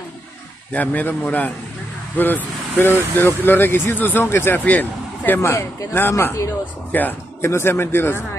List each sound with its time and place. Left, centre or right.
0.7 s speech: left
4.6 s speech: left
5.4 s speech: left
7.4 s speech: left